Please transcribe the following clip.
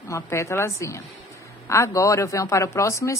Uma pétalazinha. Agora, eu venho para o próximo.